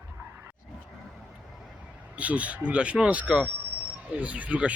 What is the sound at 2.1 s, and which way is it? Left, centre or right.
Speech, centre.